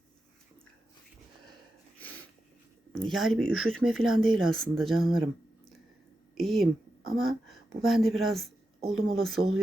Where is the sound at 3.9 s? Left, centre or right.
Right.